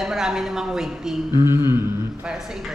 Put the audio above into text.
Marami namang waiting. Para sa iba.